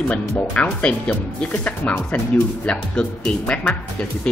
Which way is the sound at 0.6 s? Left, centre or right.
Centre.